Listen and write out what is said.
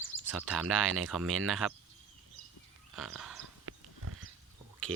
สอบถามได้ในคอมเมนต์นะครับ โอเค